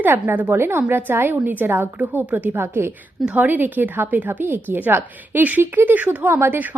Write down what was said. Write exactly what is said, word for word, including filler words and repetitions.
দেবনাথ বলেন, আমরা চাই ও নিজের আগ্রহ ও প্রতিভাকে ধরে রেখে ধাপে ধাপে এগিয়ে যাক। এই স্বীকৃতি শুধু আমাদের।